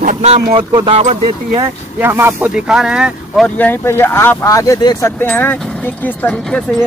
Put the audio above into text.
घटना मौत को दावत देती है, ये हम आपको दिखा रहे हैं। और यहीं पे ये आप आगे देख सकते हैं कि किस तरीके से ये।